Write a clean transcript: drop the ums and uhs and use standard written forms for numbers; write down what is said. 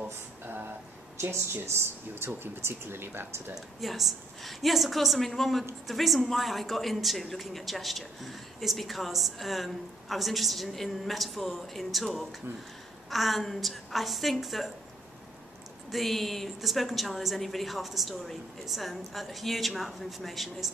Of gestures you were talking particularly about today. Yes. Yes, of course. I mean, the reason why I got into looking at gesture is because I was interested in metaphor in talk. And I think that the spoken channel is only really half the story. It's a huge amount of information is